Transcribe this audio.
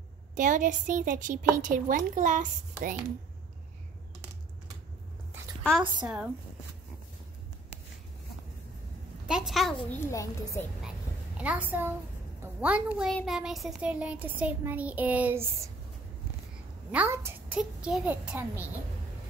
They'll just think that she painted one glass thing. Also, that's how we learn to save money. And also, the one way that my sister learned to save money is not to give it to me.